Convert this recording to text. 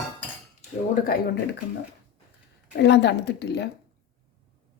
ചൂട് കൈ കൊണ്ട് എടുക്കുന്നത്. വെള്ളം തണുത്തിട്ടില്ല.